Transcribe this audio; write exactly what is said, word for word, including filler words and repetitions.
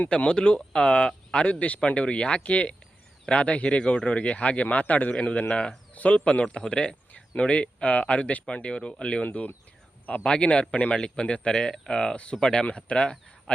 ಮೊದಲು ಆರ್ ದೇಶಪಾಂಡೆ ಅವರು ಯಾಕೆ ರಾಧಾ ಹಿರೇಗೌಡರವರಿಗೆ ಹಾಗೆ ಮಾತಾಡಿದ್ರು ಎನ್ನುವುದನ್ನು ಸ್ವಲ್ಪ ನೋಡ್ತಾ ಹೋದರೆ ನೋಡಿ, ಆರ್ ದೇಶಪಾಂಡೆಯವರು ಅಲ್ಲಿ ಒಂದು ಬಾಗಿನ ಅರ್ಪಣೆ ಮಾಡಲಿಕ್ಕೆ ಬಂದಿರ್ತಾರೆ ಸೂಪರ್ ಡ್ಯಾಮ್ನ ಹತ್ತಿರ.